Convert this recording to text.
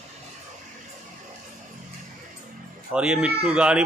और ये मिट्टू गाड़ी।